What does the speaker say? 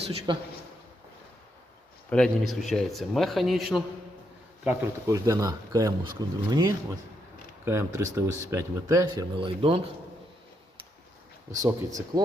Сучка. Передній міст включається механічно. Трактор також йде на КМ двигуні. Ось КМ 385 ВТ фірми Лайдонг. Високий циклон.